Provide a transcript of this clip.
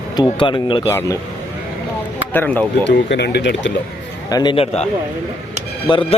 തൂക്കാണ് നിങ്ങൾ കാണുന്നത്. എത്ര ഉണ്ടാവും ഇപ്പോൾ? തൂക്കം രണ്ടിന്റെ അടുത്തുണ്ടാവും. രണ്ടിന്റെ അടുത്താ. വെറുതെ.